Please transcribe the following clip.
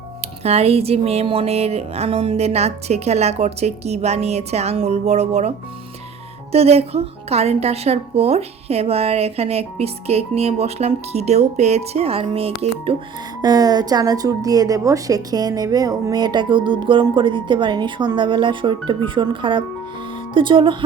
আর এই যে মেয়ে মনের আনন্দে নাচছে, খেলা করছে, কি বানিয়েছে, আঙুল বড় বড়। তো দেখো কারেন্ট আসার পর এবার এখানে এক পিস কেক নিয়ে বসলাম, খিদেও পেয়েছে। আর মেয়েকে একটু চানাচুর দিয়ে দেবো, সে খেয়ে নেবে। ও মেয়েটাকেও দুধ গরম করে দিতে পারিনি, সন্ধ্যাবেলা শরীরটা ভীষণ খারাপ। তো চলো।